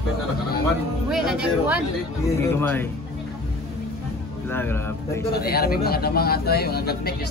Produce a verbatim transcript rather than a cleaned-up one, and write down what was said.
Uy, na one. Sige gamay. Wala, grabe. Pareha mga damang ato ay mga gatmek.